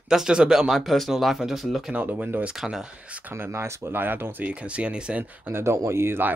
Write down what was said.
That's just a bit of my personal life, and just looking out the window is kind of nice, but like I don't think you can see anything, and I don't want you like